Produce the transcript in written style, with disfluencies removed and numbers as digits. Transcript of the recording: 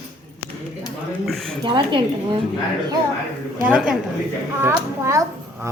ఎలా తింటావు? ఎలా తింటావు?